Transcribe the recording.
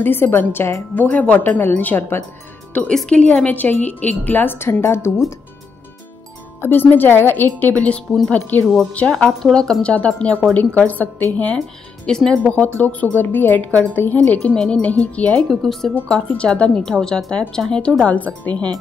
जल्दी से बन जाए, वो है वाटरमेलन शरबत। तो इसके लिए हमें चाहिए एक गिलास ठंडा दूध। अब इसमें जाएगा 1 टेबल स्पून भर के रूह अफ़ज़ा। आप थोड़ा कम ज़्यादा अपने अकॉर्डिंग कर सकते हैं। इसमें बहुत लोग शुगर भी ऐड करते हैं, लेकिन मैंने नहीं किया है क्योंकि उससे वो काफ़ी ज़्यादा मीठा हो जाता है। आप चाहें तो डाल सकते हैं।